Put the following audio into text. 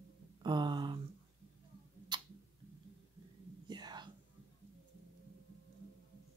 Yeah.